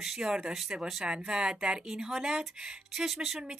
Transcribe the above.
هوشیار داشته باشن و در این حالت چشمشون.